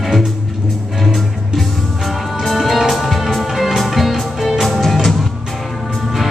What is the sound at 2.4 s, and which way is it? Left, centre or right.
Music, centre.